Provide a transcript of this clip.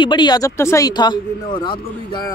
बढ़िया, जब तो सही था। रात को भी।